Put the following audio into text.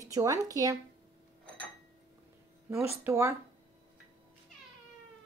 Девчонки, ну что?